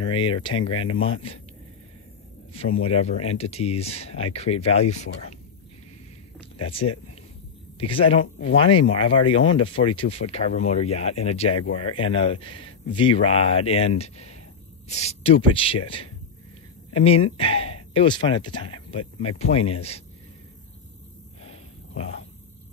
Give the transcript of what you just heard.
Or 8 or 10 grand a month from whatever entities I create value for. That's it. Because I don't want any more. I've already owned a 42-foot Carvemotor yacht and a Jaguar and a V-Rod and stupid shit. I mean, it was fun at the time, but my point is, well,